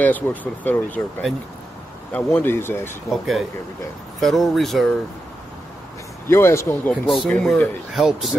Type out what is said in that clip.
Ass works for the Federal Reserve Bank. And I wonder his ass is going broke every day. Federal Reserve. Your ass gonna go broke every day. Help.